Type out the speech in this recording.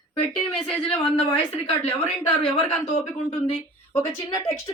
పెట్టిన మెసేజ్లో 100 వాయిస్ రికార్డులు ఎవరు వింటారు? ఎవరికి అంత ఓపిక ఉంటుంది? ఒక చిన్న టెక్స్ట్.